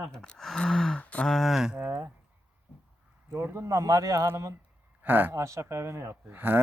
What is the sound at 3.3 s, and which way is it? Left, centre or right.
Speech, right.